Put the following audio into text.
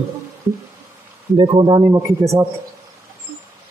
देखो रानी मक्खी के साथ।